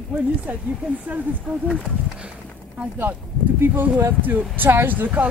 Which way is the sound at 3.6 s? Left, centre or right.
Right.